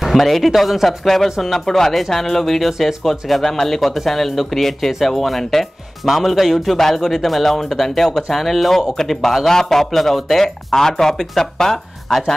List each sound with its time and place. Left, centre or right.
0.0 s a man's voice: centre